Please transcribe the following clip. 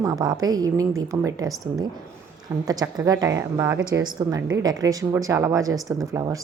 మా పాపే ఈవినింగ్ దీపం పెట్టేస్తుంది. అంత చక్కగా బాగా చేస్తుందండి. డెకరేషన్ కూడా చాలా బాగా చేస్తుంది ఫ్లవర్స్.